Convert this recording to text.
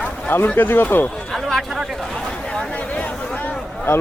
আলুর কেজি কত? আলু 18 টাকা।